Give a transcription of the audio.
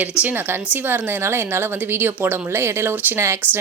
நான் கன்சீவாக இருந்ததுனால என்னால் வந்து வீடியோ போட முடியல. இடையில ஒரு சின்ன ஆக்சிடென்ட்.